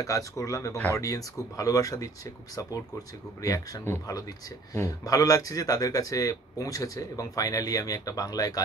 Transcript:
কাজ করলাম এবং অডিয়েন্স খুব ভালোবাসা দিচ্ছে, খুব সাপোর্ট করছে, খুব রিয়াকশন খুব ভালো দিচ্ছে। ভালো লাগছে যে তাদের কাছে পৌঁছেছে এবং ফাইনালি আমি একটা বাংলায় কাজ।